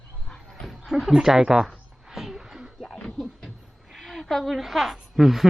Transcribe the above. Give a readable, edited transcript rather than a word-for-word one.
ดีใจก่อ ใหญ่ ขอบคุณค่ะ